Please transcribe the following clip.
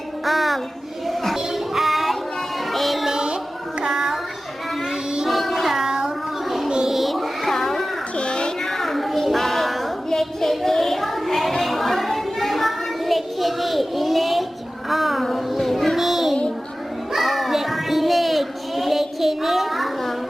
Al. El, ele, kal, nil, kal, nil, kal, kek, al. Lekeli, lekeli, inek, al, nil, inek, lekeli.